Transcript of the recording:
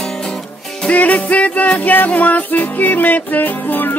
J'ai laissé derrière moi ce qui m'était trop lourd.